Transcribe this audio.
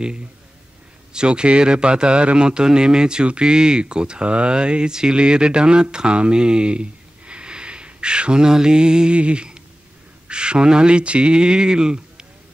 চোখের পাতার মতো নেমে চুপি কোথায় চিলের ডানা থামে। সোনালি সোনালি চিল।